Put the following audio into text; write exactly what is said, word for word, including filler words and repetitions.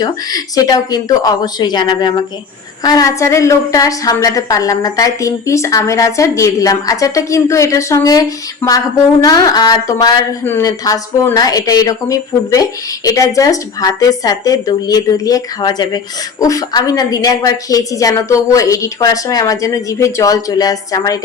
সেটাও কিন্তু অবশ্যই জানাবে আমাকে। আর আচারের লোভটা আর সামলাতে পারলাম না, তাই তিন পিস আমের আচার দিয়ে দিলাম। আচারটা কিন্তু এটার সঙ্গে মাখবও না আর তোমার ঠাসবও না, এটা এরকমই ফুটবে। এটা জাস্ট ভাতের সাথে দলিয়ে দলিয়ে খাওয়া যাবে। উফ, আমি না দিনে একবার খেয়েছি জানো, তবুও এডিট করার সময় আমার যেন জিভে জল চলে আসছে। আমার এটা।